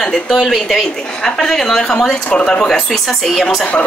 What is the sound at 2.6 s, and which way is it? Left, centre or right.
Speech, centre.